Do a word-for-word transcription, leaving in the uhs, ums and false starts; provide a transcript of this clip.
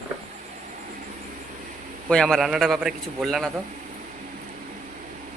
কই, আমার রান্নাটার ব্যাপারে কিছু বললা না তো?